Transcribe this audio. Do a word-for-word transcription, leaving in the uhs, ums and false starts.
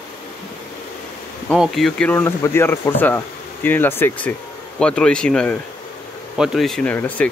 No, que yo quiero una zapatilla reforzada. Tiene la Sexe cuatro diecinueve. cuatro diecinueve, la Sexe.